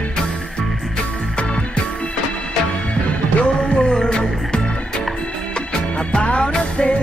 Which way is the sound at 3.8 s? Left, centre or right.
Centre.